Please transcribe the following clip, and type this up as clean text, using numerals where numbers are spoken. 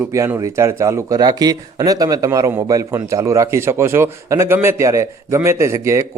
રૂપિયાનું રિચાર્જ ચાલુ રાખી અને તમે તમારો મોબાઈલ ફોન ચાલુ રાખી શકો છો અને ગમે ત્યારે ગમે તે જગ્યાએ.